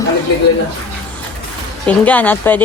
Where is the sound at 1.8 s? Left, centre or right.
Centre.